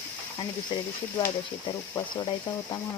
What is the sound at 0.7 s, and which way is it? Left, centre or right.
Speech, centre.